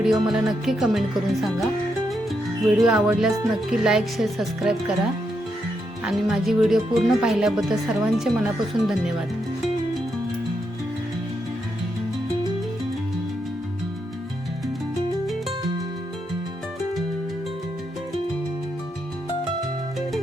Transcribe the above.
Video मला नक्की comment करून सांगा. व्हिडिओ आवडल्यास नक्की like, share, subscribe करा आणि माझी व्हिडिओ पूर्ण पाहिल्याबद्दल सर्वांचे मनापासून धन्यवाद.